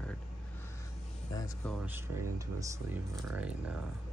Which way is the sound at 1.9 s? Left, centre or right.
Centre.